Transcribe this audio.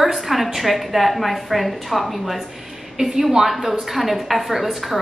First kind of trick that my friend taught me was, if you want those kind of effortless curls,